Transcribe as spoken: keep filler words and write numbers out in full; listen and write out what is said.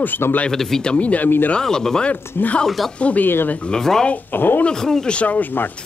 Dan blijven de vitamine en mineralen bewaard. Nou, dat proberen we. Mevrouw, honinggroentesaus maakt